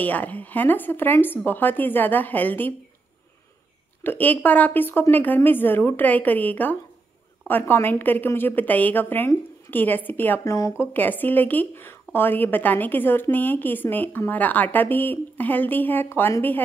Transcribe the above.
तैयार है, है ना फ्रेंड्स, बहुत ही ज़्यादा हेल्दी। तो एक बार आप इसको अपने घर में ज़रूर ट्राई करिएगा और कमेंट करके मुझे बताइएगा फ्रेंड कि रेसिपी आप लोगों को कैसी लगी। और ये बताने की ज़रूरत नहीं है कि इसमें हमारा आटा भी हेल्दी है, कॉर्न भी।